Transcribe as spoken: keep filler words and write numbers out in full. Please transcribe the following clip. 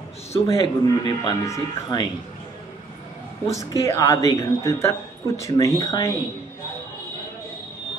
सुबह गुनगुने पानी से खाएं, उसके आधे घंटे तक कुछ नहीं खाएं।